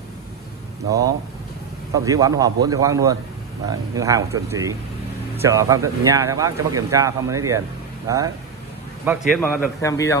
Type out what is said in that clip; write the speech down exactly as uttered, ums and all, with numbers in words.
Đó, thậm chí bán hòa vốn cho các bác luôn. Đấy, nhưng hàng của chuẩn chỉ chở sang tận nhà cho bác, cho bác kiểm tra xong mới lấy tiền. Đấy, bác Chiến mà được xem video.